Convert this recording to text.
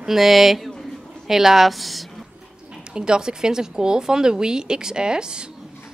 Nee, helaas. Ik dacht, ik vind een kool van de Wii XS.